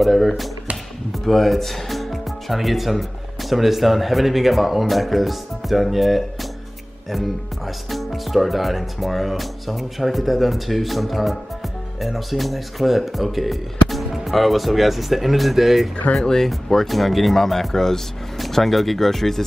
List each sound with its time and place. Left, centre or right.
0.0 s speech: centre
16.2 s speech: centre